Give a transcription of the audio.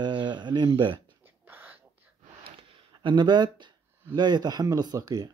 الإنبات. النبات لا يتحمل الصقيع.